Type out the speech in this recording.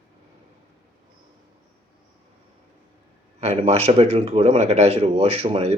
And master బెడ్రూమ్కి కూడా మనకు అటాచ్డ్ వాష్రూమ్ అనేది.